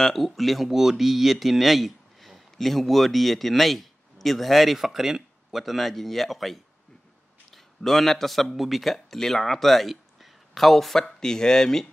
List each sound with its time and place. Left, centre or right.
0.0 s a man's voice: centre